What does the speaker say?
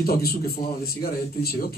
Toby su che fumavano le sigarette, dicevi ok.